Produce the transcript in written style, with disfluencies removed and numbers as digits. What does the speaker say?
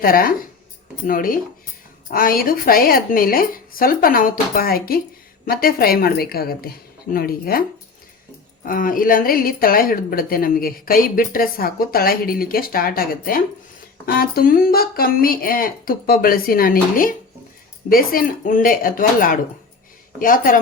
ಥರ ನೋಡಿ, ಇದು ಫ್ರೈ ಆದಮೇಲೆ ಸ್ವಲ್ಪ ನಾವು ತುಪ್ಪ ಹಾಕಿ ಮತ್ತೆ ಫ್ರೈ ಮಾಡಬೇಕಾಗತ್ತೆ ನೋಡಿ ಈಗ. ಇಲ್ಲಾಂದರೆ ಇಲ್ಲಿ ತಳ ಹಿಡಿದು ಬಿಡುತ್ತೆ ನಮಗೆ. ಕೈ ಬಿಟ್ಟರೆ ಸಾಕು, ತಳ ಹಿಡಿಲಿಕ್ಕೆ ಸ್ಟಾರ್ಟ್ ಆಗುತ್ತೆ. ತುಂಬ ಕಮ್ಮಿ ತುಪ್ಪ ಬಳಸಿ ನಾನಿಲ್ಲಿ ಬೇಸನ್ ಉಂಡೆ ಅಥವಾ ಲಾಡು ಯಾವ ಥರ.